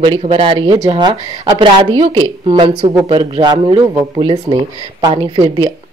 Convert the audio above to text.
बड़ी खबर आ रही है, जहां अपराधियों के मंसूबों पर ग्रामीणों व पुलिस ने पानी फेर दिया।